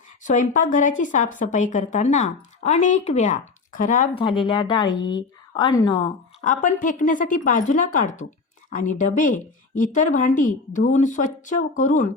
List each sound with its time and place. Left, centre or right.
0.2 s a woman's voice: left
6.4 s speech: left